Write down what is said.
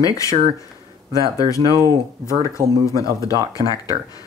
Make sure that there's no vertical movement of the dock connector.